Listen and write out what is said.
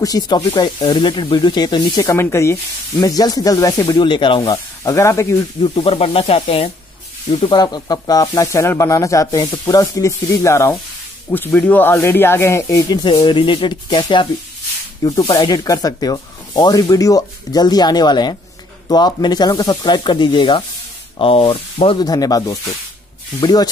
कुछ इस टॉपिक पर रिलेटेड वीडियो चाहिए तो नीचे कमेंट करिए, मैं जल्द से जल्द वैसे वीडियो लेकर आऊँगा। अगर आप एक यूट्यूबर बनना चाहते हैं, यूट्यूब पर आप आपका अपना चैनल बनाना चाहते हैं तो पूरा उसके लिए सीरीज ला रहा हूँ। कुछ वीडियो ऑलरेडी आ गए हैं एडिटिंग से रिलेटेड, कैसे आप यूट्यूब पर एडिट कर सकते हो, और भी वीडियो जल्द ही आने वाले हैं। तो आप मेरे चैनल को सब्सक्राइब कर दीजिएगा और बहुत बहुत धन्यवाद दोस्तों। वीडियो अच्छा।